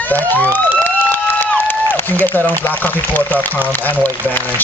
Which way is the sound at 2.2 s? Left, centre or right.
Left.